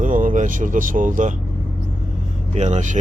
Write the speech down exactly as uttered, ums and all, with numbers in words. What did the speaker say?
Ama ben şurada solda yanaşayım.